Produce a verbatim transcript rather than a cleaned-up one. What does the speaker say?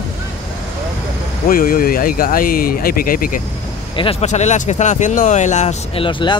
Uy, uy, uy, uy, ahí, ahí, ahí pique, ahí pique. Esas pasarelas que están haciendo en, las, en los lados.